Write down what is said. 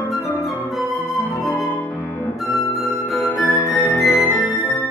(no speech)